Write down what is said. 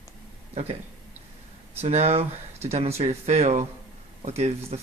Okay, so now to demonstrate a fail, I'll give the